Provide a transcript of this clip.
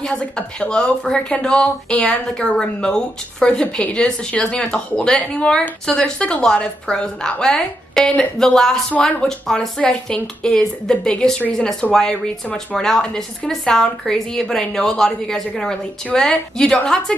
She has like a pillow for her Kindle and like a remote for the pages, so she doesn't even have to hold it anymore. So there's just like a lot of pros in that way. And the last one, which honestly I think is the biggest reason as to why I read so much more now, and this is gonna sound crazy, but I know a lot of you guys are gonna relate to it. You don't have to